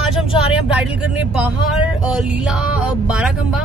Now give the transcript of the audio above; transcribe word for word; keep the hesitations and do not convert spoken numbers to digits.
आज हम जा रहे हैं ब्राइडल करने बाहर, लीला बाराखंबा।